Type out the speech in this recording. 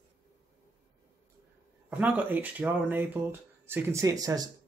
I've now got HDR enabled, so you can see it says